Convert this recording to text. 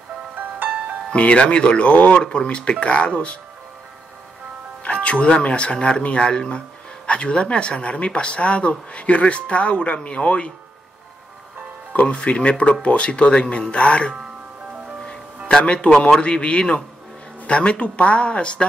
Mira mi dolor por mis pecados. Ayúdame a sanar mi alma. Ayúdame a sanar mi pasado y restaura mi hoy. Con firme propósito de enmendar. Dame tu amor divino. Dame tu paz.